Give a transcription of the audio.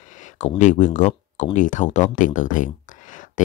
Cũng đi quyên góp, cũng đi thâu tóm tiền từ thiện.